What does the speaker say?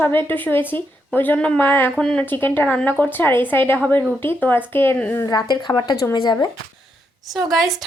সবে একটু শুয়েছি, ওই জন্য মা এখন চিকেনটা রান্না করছে, আর এই সাইডে হবে রুটি। তো আজকে রাতের খাবারটা জমে যাবে। So guys.